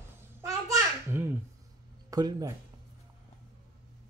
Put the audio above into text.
Put it back.